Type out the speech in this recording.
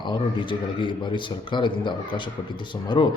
6 ಡಿಜೆಗಳಿಗೆ ಈ ಬಾರಿ ಸರ್ಕಾರದಿಂದ ಅವಕಾಶ ಕೊಟ್ಟಿದ್ದು, ಸುಮಾರು.